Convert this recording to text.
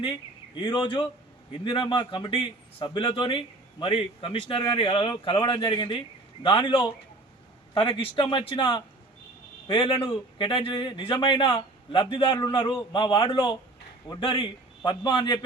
ఈరోజు ఇందిరమ్మ కమిటీ సభ్యులతోని మరి కమిషనర్ గారిని కలవడం జరిగింది. దానిలో తనకి ఇష్టం వచ్చిన పేర్లను కేటాయించి నిజమైన లబ్ధిదారులు ఉన్నారు. మా వార్డులో ఒడ్డరి పద్మ అని చెప్పి.